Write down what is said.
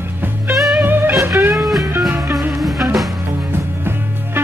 (no speech)